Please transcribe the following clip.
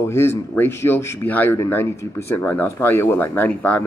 His ratio should be higher than 93% right now. It's probably at what, like 95,